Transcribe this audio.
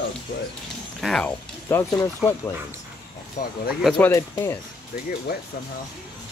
Sweat. How? Dogs don't have sweat glands. Oh, fuck. Well, they get wet. That's why they pant. They get wet somehow.